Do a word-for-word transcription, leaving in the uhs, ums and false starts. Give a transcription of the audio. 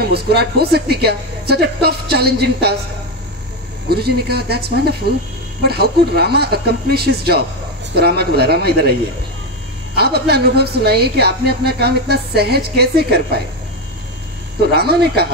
मुस्कुराहट हो सकती क्या? Such a tough challenging task. गुरुजी ने कहा, that's wonderful, but how could Rama accomplish his job? तो रामा को बोला, रामा इधर आइए, आप अपना अनुभव सुनाइए कि आपने अपना काम इतना सहज कैसे कर पाए। तो रामा ने कहा।